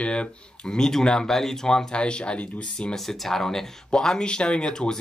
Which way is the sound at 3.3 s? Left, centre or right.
Centre.